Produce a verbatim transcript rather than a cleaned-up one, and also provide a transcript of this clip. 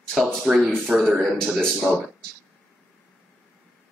This helps bring you further into this moment.